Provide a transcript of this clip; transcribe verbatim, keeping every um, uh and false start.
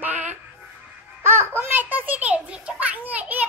Ba. Ờ, hôm nay tôi sẽ để diễn cho mọi người.